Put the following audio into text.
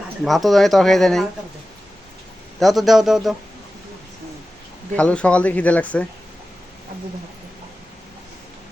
ভাতও দেয়, তরকারি দেয় নাই। দাও তো, দাও দাও দাও। খালু সকাল থেকে খিদে লাগছে। আব্বু ভাত।